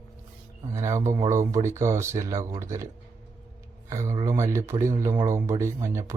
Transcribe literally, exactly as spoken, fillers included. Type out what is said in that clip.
അങ്ങനെ ആകുമ്പോൾ മുളകും പൊടിക്ക് ആവശ്യമില്ല കൂടുതൽ. നുള്ളു മല്ലിപ്പൊടി, നുള്ളു മുളകും പൊടി, മഞ്ഞൾപ്പൊടി.